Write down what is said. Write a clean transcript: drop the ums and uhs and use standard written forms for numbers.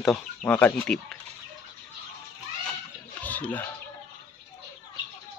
Ito, mga kanitib. Sila.